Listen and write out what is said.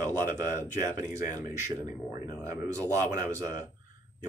A lot of Japanese anime shit anymore. You know, it was a lot when I was